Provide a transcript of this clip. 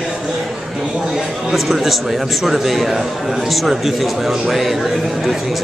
Let's put it this way: I sort of do things my own way and do things.